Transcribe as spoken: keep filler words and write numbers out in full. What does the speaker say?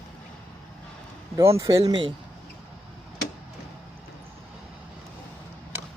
Don't fail me.